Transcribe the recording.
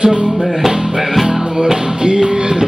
Told me when I was a kid.